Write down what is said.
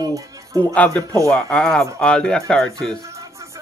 who have the power and have all the authorities.